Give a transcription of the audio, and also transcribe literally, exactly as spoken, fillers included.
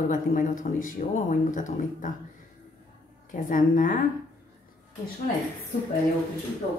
Forgatni majd otthon is jó, ahogy mutatom itt a kezemmel. És van egy szuper jó kis utó.